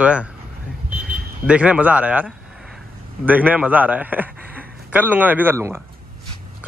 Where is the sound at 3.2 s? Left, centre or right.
Centre.